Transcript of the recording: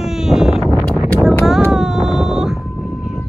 Hello.